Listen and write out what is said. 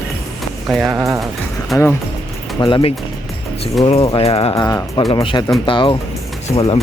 Kaya ano, malamig. Siguro kaya wala masyadong tao kasi malamig.